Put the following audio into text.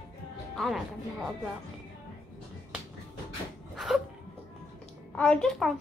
Oh my god, I just got.